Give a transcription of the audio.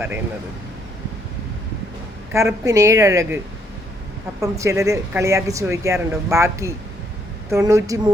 പറയുന്നത്. കറുപ്പിനേഴഴക്. അപ്പം ചിലർ കളിയാക്കി ചോദിക്കാറുണ്ട്, ബാക്കി 93.